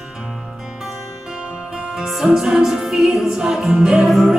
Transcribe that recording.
Sometimes it feels like a never.